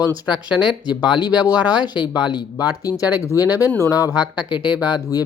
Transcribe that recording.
কনস্ট্রাকশনের যে বালি ব্যবহার হয় সেই বালি বার তিন চারেক ধুয়ে নেবেন, নোনা ভাগটা কেটে বা ধুয়ে।